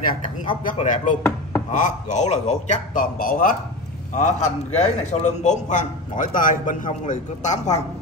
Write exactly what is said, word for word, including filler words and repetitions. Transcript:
Nha, cẩn ốc rất là đẹp luôn. Đó, gỗ là gỗ chắc toàn bộ hết. Đó, thành ghế này sau lưng bốn phân, mỏi tay bên hông thì có tám phân.